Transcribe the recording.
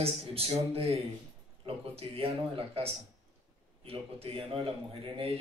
Descripción de lo cotidiano de la casa y lo cotidiano de la mujer en ella.